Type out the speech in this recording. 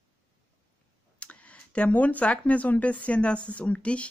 Der Mond sagt mir so ein bisschen, dass es um dich